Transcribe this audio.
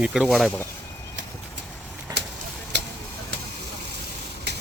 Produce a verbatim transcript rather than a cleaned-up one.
इकडं वाडा आहे बघा.